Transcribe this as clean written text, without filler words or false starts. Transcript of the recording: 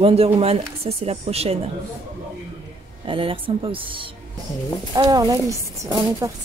Wonder Woman, ça c'est la prochaine. Elle a l'air sympa aussi. Alors la liste, on est parti.